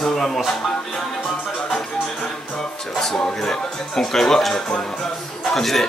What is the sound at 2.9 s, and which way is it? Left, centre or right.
Speech, centre.